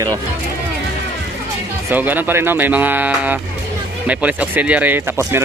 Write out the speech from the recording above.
So ganun pa rin, no, may police auxiliary, tapos meron